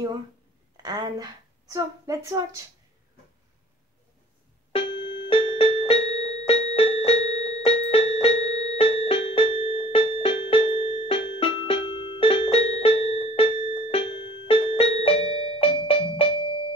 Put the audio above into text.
And so let's watch.